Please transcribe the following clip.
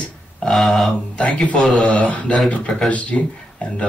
Thank you for director Prakash ji and.